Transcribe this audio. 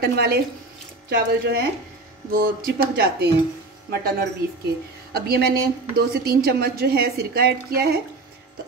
Mutton वाले चावल जो हैं वो चिपक जाते हैं मटन और बीफ के। अब ये मैंने 2 से 3 चम्मच जो है सिरका ऐड किया है। तो।